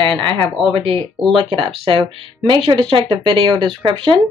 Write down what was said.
And I have already looked it up, so make sure to check the video description.